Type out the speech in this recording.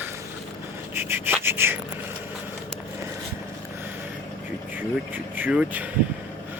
Чуть-чуть. Чуть-чуть, чуть-чуть.